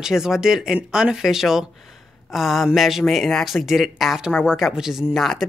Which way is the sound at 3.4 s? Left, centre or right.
Centre.